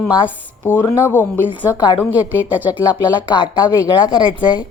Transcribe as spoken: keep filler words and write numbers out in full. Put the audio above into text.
मांस पूर्ण बोंबीलचं काढून घेते, त्याच्यातला आपल्याला काटा वेगळा करायचा आहे.